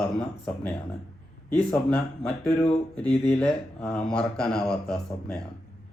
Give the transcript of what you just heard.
സ്വപ്നയാണ്. ഈ സ്വപ്ന മറ്റൊരു രീതിയിൽ മറക്കാനാവാത്ത സ്വപ്നയാണ്.